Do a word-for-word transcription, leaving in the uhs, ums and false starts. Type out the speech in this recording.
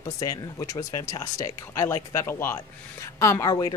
Us in, which was fantastic. I liked that a lot. Um, our waiter